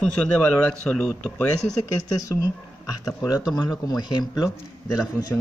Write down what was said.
Función de valor absoluto. Podría decirse que este es un, hasta podría tomarlo como ejemplo de la función.